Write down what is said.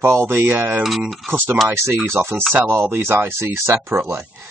all the custom ICs off and sell all these ICs separately.